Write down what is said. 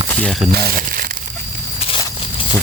เคลียร์ขึ้นมาไว้